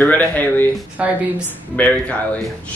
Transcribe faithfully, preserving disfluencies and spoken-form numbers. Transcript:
Get rid of Hailey. Sorry, Biebs. Marry Kylie.